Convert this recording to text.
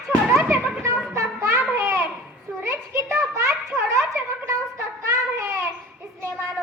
छोड़ो, चमकना उसका काम है। सूरज की तो बात छोड़ो, चमकना उसका काम है। इसने मानो।